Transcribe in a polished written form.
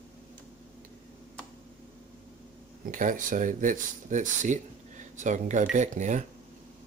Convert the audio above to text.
Okay, so that's set. So I can go back now.